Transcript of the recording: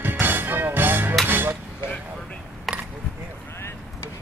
One of the last recollections I have with him.